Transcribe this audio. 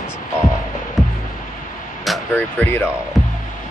All. Not very pretty at all.